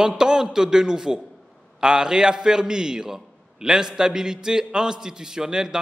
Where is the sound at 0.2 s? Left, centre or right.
Centre.